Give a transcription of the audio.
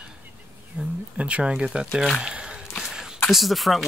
And try and get that there. This is the front.